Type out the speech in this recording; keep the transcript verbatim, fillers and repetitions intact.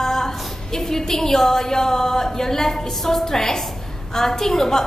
If you think your your your life is so stressed, uh, think about.